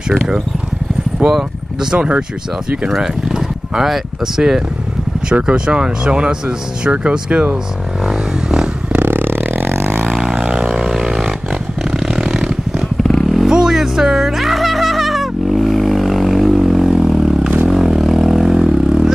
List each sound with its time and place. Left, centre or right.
1.3 s speech: centre
2.9 s speech: centre
5.3 s speech: right
8.0 s a sound: centre
9.0 s a sound: right
10.3 s a sound: centre
13.0 s vehicle: centre
13.5 s music: centre
17.6 s vehicle: centre